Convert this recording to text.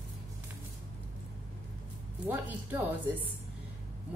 What it does is,